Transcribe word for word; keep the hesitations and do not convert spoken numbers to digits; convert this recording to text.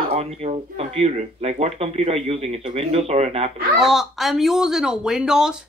On your computer? Like, what computer are you using? It's a Windows or an Apple? Uh, I'm using a Windows.